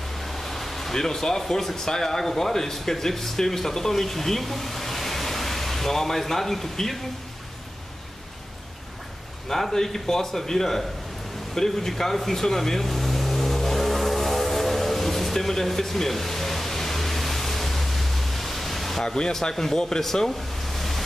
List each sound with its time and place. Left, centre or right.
0.2 s air conditioning: centre
1.4 s speech: centre
9.5 s speech: centre
11.5 s vehicle: centre
19.0 s speech: left
19.5 s speech: centre